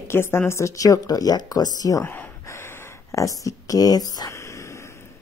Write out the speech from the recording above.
Aquí está nuestro choclo, ya coció. Así que es.